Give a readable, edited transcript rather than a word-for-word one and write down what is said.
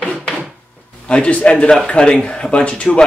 I just ended up cutting a bunch of 2x